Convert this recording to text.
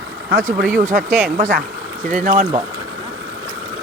เฮาสิบ่ได้อยู่สอดแจ้งบ่ซะ สิได้นอนบ่